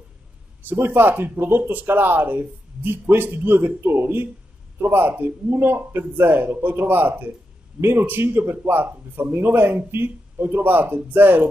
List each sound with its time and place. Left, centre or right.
0.7 s speech: right
7.8 s speech: centre
8.1 s speech: right